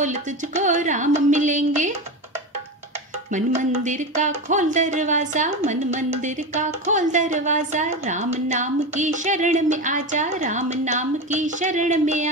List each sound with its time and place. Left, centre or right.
0.0 s speech: centre
3.3 s speech: right